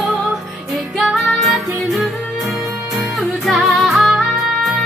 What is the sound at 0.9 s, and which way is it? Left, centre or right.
Music, centre.